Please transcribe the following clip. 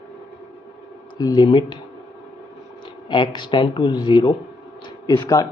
Limit x tend to 0, इसका।